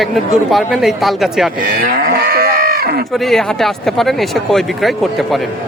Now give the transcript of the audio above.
Pregnant গরু পারবেন এই তালগাছি হাটে। আপনারা সরাসরি এই হাটে আসতে পারেন, এসে ক্রয় বিক্রয় করতে পারেন।